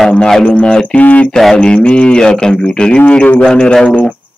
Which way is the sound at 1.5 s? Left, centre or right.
Left.